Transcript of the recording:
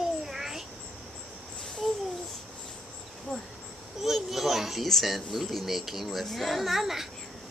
A little indecent movie making with Mama.